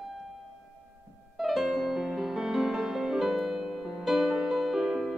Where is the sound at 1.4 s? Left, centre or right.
Centre.